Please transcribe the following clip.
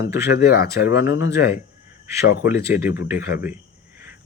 স্বাদের আচার বানানো যায়, সকলে চেটে পুটে খাবে।